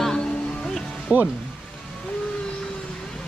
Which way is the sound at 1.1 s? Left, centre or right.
Right.